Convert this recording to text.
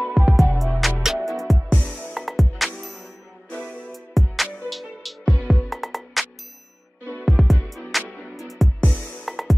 (no speech)